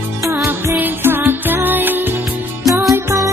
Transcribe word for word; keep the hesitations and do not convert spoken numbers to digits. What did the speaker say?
ฝากเพลงฝากใจ ลอยไป